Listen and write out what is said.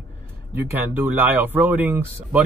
You can do light off-roadings, but